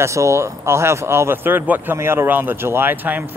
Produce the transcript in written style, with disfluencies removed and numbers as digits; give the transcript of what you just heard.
So I'll have a third book coming out around the July time.